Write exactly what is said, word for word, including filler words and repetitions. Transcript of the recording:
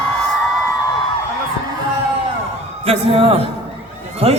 반갑습니다. 안녕하세요. 저희.